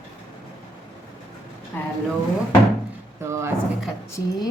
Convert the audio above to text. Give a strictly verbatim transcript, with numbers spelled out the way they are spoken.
Hello, তো আজকে খাচ্ছি।